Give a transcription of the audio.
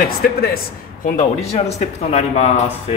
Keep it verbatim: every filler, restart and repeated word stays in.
ステップです。ホンダオリジナルステップとなります。